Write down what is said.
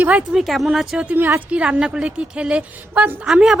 ভাই তুমি কেমন আছো, তুমি আজ কি রান্না করলে, কি খেলে, বা আমি আবার।